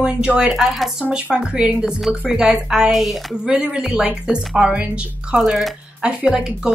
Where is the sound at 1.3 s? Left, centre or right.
Centre.